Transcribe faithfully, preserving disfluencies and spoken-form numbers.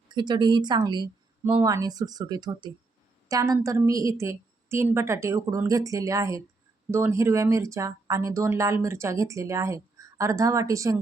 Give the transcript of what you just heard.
खिचडी ही चांगली मऊ आणि सुटसुटीत होते. त्यानंतर मी इथे तीन बटाटे उकडून घेतलेले आहेत, दोन हिरव्या मिरच्या आणि दोन लाल मिरच्या घेतलेल्या आहेत, अर्धा वाटी शेंग.